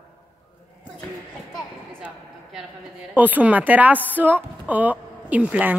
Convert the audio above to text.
Esatto, Chiara fa vedere. O su un materasso o in plank.